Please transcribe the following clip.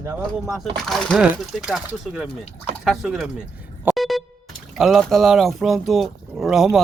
আমাকে মাছের সাইজ প্রত্যেকটা 800 গ্রাম মেয়ে, 700 গ্রাম মেয়ে। আল্লাহ তাআলার অফুরন্ত রহমত।